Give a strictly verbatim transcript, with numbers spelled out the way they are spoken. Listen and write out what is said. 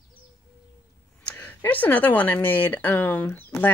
Here's another one I made um, last.